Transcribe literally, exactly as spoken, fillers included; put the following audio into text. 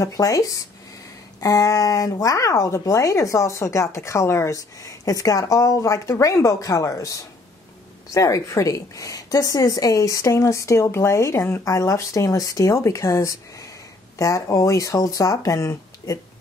Place. And wow, the blade has also got the colors. It's got all like the rainbow colors. Very pretty. This is a stainless steel blade, and I love stainless steel because that always holds up and it